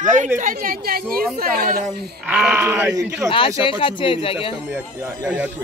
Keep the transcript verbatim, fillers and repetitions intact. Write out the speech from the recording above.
So angikala. Hayi, ke Ah, seyikhathetha ke. Ya ya.